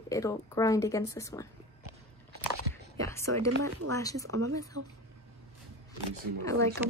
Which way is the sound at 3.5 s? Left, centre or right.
Right.